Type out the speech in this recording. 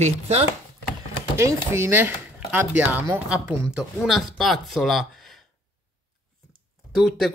E infine abbiamo appunto una spazzola, tutte.